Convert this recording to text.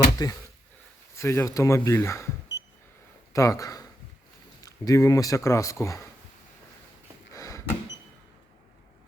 Цей автомобіль. Так, дивимося краску.